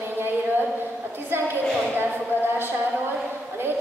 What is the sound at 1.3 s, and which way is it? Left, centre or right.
Speech, right.